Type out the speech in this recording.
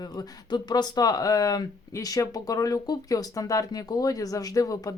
Тут просто ще по королю кубків в стандартній колоді завжди випадає.